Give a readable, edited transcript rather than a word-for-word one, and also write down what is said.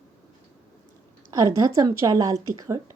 अर्धा चमचा लाल तिखट.